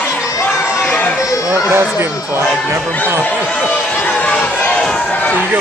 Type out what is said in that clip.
Oh, that's getting flagged. Never mind. Can you go?